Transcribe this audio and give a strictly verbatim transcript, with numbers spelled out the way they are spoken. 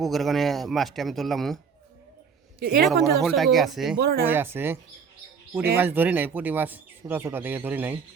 পুকুরের ওখানে মাছটি আমি তুললাম। বড় বড় হোলটাকি আছে, কই আছে, পুঁটি মাছ ধরি নাই, পুঁটি মাছ ছোটো ছোটো থেকে ধরি নাই।